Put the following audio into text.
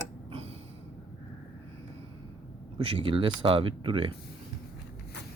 Bu şekilde sabit duruyor.